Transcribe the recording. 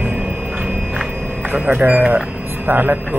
Kalau ada Starlet.